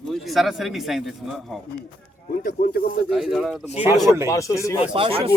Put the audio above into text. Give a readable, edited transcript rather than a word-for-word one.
सरासरी मी सांगितले समजा हो. कोणत्या कोणत्या कंपनी? पार्श्व.